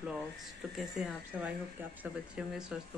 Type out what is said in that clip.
Blogs. तो कैसे हैं आप सब? I hope कि आप सब अच्छे होंगे, स्वस्थ।